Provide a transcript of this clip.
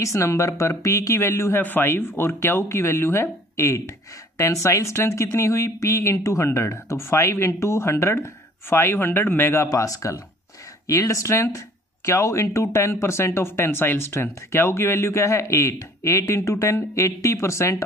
इस नंबर पर P की वैल्यू है 5 और Q की वैल्यू है 8। टेंसाइल स्ट्रेंथ कितनी हुई? P into 100, तो 5 into 100, 500 mega pascal. Yield strength Q into 10% of tensile strength, Q की वैल्यू क्या है? 8, 8 into 10, 80%